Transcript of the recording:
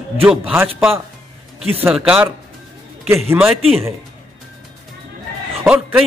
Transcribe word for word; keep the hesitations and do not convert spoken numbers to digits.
जो भाजपा की सरकार के हिमायती हैं और कई।